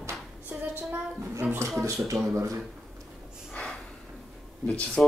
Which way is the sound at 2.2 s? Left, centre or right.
Right.